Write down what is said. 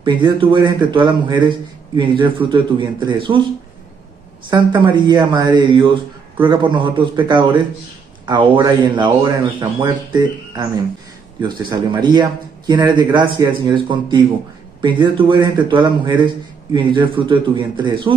Bendita tú eres entre todas las mujeres, y bendito es el fruto de tu vientre Jesús. Santa María, Madre de Dios, ruega por nosotros pecadores, ahora y en la hora de nuestra muerte. Amén. Dios te salve María, llena eres de gracia, el Señor es contigo. Bendita tú eres entre todas las mujeres, y bendito es el fruto de tu vientre Jesús.